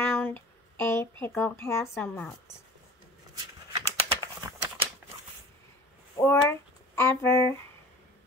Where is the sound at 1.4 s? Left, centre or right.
Centre.